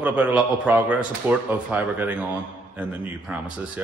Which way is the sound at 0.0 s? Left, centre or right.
Centre.